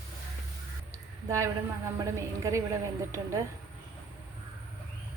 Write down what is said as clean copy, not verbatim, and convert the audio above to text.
ഇതാ ഇവിടെ നമ്മുടെ മീൻകറി ഇവിടെ വെന്തിട്ടുണ്ട്.